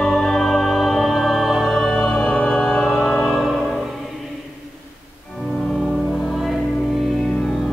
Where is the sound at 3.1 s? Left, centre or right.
Left.